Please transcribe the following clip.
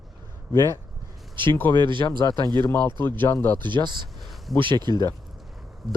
Ve çinko vereceğim. Zaten 26'lık can da atacağız. Bu şekilde.